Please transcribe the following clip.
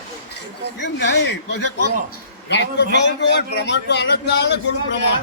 એમ નહીં, પછી કોક રાખતો થવું તો હોય, પ્રમાણ તો હાલે જ ના હાલે થોડું પ્રમાણ.